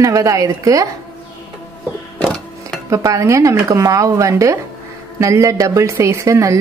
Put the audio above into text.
Hour ஆயிருக்கு. இப்போ பாருங்க, நம்மளுக்கு மாவு வந்து நல்ல டபுள் சைஸில் நல்லா.